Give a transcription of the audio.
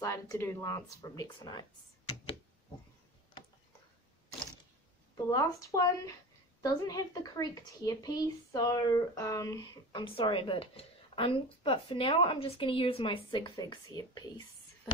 Decided to do Lance from Nexo Knights. The last one doesn't have the correct hairpiece, so I'm sorry, but for now I'm just going to use my Sigfigs hairpiece.